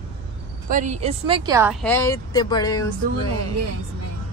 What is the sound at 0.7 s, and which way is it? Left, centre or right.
Speech, right.